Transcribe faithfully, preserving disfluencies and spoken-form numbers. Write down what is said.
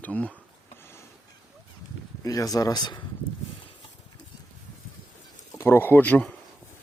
Тому я зараз проходжу.